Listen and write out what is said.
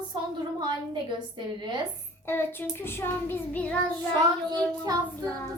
Son durum halini de gösteririz. Evet, çünkü şu an biz biraz daha Şu an ilk yaptığımız yoğurmamız lazım.